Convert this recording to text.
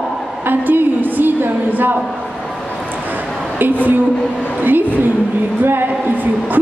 Until you see the result. If you live in regret, if you quit.